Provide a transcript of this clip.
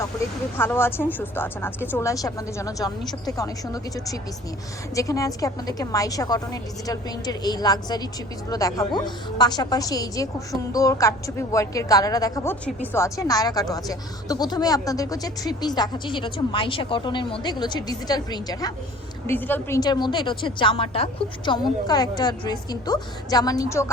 সকলেই খুবই ভালো আছেন, সুস্থ আছেন। আজকে চলে আসি আপনাদের জন্য জননী শপ থেকে অনেক সুন্দর কিছু থ্রি পিস নিয়ে, যেখানে আজকে আপনাদেরকে মাইশা কটনের ডিজিটাল প্রিন্টের এই লাক্সারি থ্রি পিসগুলো দেখাবো। পাশাপাশি এই যে খুব সুন্দর কাটছবি ওয়ার্কের গারারা দেখাবো, থ্রি পিসও আছে, নায়রা কাটও আছে। তো প্রথমে আপনাদেরকে হচ্ছে থ্রি পিস দেখাচ্ছি, যেটা হচ্ছে মাইশা কটনের মধ্যে। এগুলো হচ্ছে ডিজিটাল প্রিন্টার। হ্যাঁ, ডিজিটাল প্রিন্টের মধ্যে এটা হচ্ছে জামাটা, খুব চমৎকার একটা ড্রেস কিন্তু। জামার নিচেও।